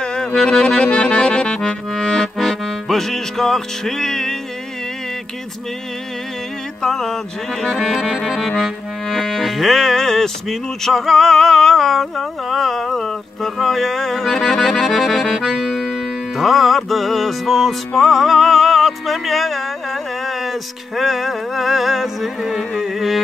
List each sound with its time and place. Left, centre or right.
0.0 s music: centre
0.8 s accordion: left; by 4.4 s centre
6.8 s a sound: centre
7.7 s accordion: centre
8.2 s accordion: centre
15.4 s accordion: centre
15.9 s music: centre